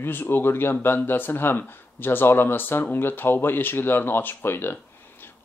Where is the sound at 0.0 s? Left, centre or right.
Left.